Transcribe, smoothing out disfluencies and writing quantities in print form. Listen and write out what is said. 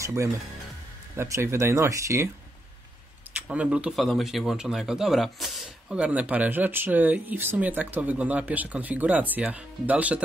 Potrzebujemy lepszej wydajności. Mamy Bluetootha domyślnie włączonego. Dobra, ogarnę parę rzeczy i w sumie tak to wyglądała pierwsza konfiguracja. Dalsze